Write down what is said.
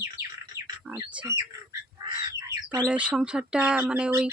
আচ্ছা, তাহলে সংসারটা মানে ওই।